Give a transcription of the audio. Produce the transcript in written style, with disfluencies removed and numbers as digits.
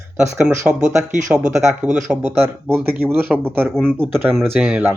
তো আজকে আমরা সভ্যতা কি, সভ্যতা কাকে বলে, সভ্যতার বলতে কি বলে, সভ্যতার উত্তরটা আমরা জেনে নিলাম।